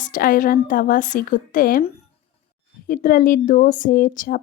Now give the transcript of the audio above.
Iron ತವಾ ಸಿಗುತ್ತೆ. ಇದರಲ್ಲಿ ದೋಸೆ.